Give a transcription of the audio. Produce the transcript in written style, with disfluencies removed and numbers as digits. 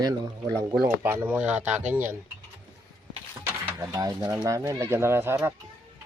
Yan oh, walang gulong. Paano mo hatakin yan? Kadahin na lang namin, lagyan na lang sa harap.